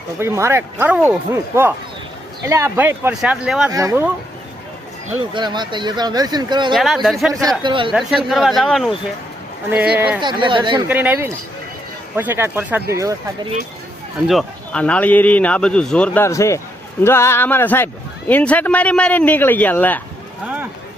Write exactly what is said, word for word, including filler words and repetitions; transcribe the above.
તો પછી મારે કરવું હું કહો? એટલે આ ભાઈ પ્રસાદ લેવા જવું. ભલું કરે માતાજી, પેલા દર્શન કરવા પેલા દર્શન કરવા દર્શન કરવા જવાનું છે અને અમે દર્શન કરીને આવી ને પછી કાંઈક પ્રસાદની વ્યવસ્થા કરવી. અને જો આ નાળિયેરી ને આ બધું જોરદાર છે. જો આ અમારા સાહેબ ઇન્સર્ટ મારી મારી નીકળી ગયા લે. હા.